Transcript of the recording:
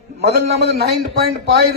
ಮೊದಲು ನಮ್ಮದು 9.5.